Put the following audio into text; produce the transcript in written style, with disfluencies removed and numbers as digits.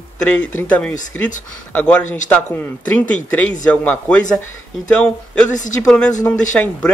30 mil inscritos. Agora a gente tá com 33 e alguma coisa. Então eu decidi pelo menos não deixar em branco.